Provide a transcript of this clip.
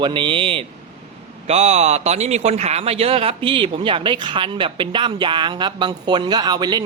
วันนี้ ก็ตอนนี้มีคนถามมาเยอะครับพี่ผมอยากได้คันแบบเป็นด้ามยางครับ บางคนก็เอาไปเล่น